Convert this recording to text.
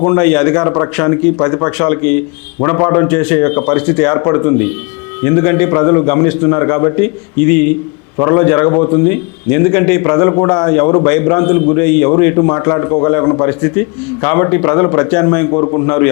ఈ అధికార పక్షానికి ప్రతిపక్షాలకి గుణపాఠం చేసే యొక్క పరిస్థితి ఏర్పడుతుంది. ఎందుకంటే ప్రజలు గమనిస్తున్నారు కాబట్టి ఇది త్వరలో జరగబోతుంది. ఎందుకంటే ప్రజలు కూడా ఎవరు భయభ్రాంతులు గురయ్యి ఎవరు ఎటు మాట్లాడుకోగలేకున్న పరిస్థితి కాబట్టి ప్రజలు ప్రత్యామ్నాయం కోరుకుంటున్నారు.